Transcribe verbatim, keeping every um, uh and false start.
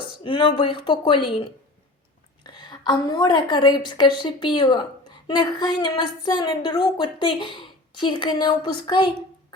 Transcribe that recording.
Нових поколінь. А море карибське шипіло: нехай нема сцени друку, ти тільки не опускай.